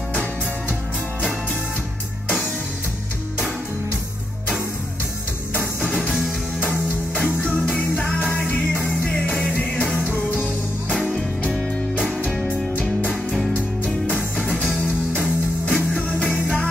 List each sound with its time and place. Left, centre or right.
5.5 s music: left
7.6 s music: left
10.9 s music: centre
13.1 s music: centre
14.1 s music: left
15.7 s music: left